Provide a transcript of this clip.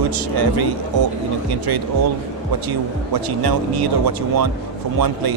You can trade all what you now need or what you want from one place.